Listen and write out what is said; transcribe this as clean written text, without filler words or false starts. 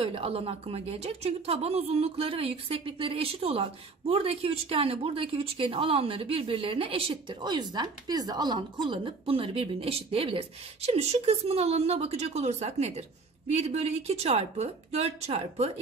Böyle alan aklıma gelecek. Çünkü taban uzunlukları ve yükseklikleri eşit olan buradaki üçgenle buradaki üçgenin alanları birbirlerine eşittir. O yüzden biz de alan kullanıp bunları birbirine eşitleyebiliriz. Şimdi şu kısmın alanına bakacak olursak nedir? 1 bölü 2 çarpı 4 çarpı